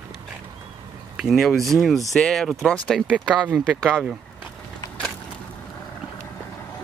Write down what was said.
Pneuzinho zero, o troço tá impecável, impecável.